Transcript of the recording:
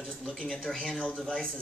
Just looking at their handheld devices.